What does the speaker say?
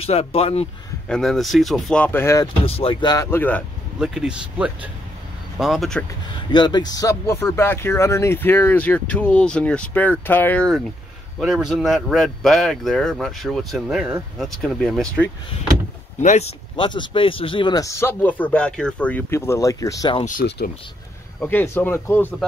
That button, and then the seats will flop ahead just like that. Look at that, lickety split. Bob a trick. You got a big subwoofer back here. Underneath here is your tools and your spare tire and whatever's in that red bag there. I'm not sure what's in there. That's going to be a mystery. Nice, lots of space. There's even a subwoofer back here for you people that like your sound systems. Okay, so I'm going to close the back.